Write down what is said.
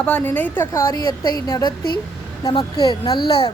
பாபா நினைத்த காரியத்தை நடத்தி நமக்கு நல்ல.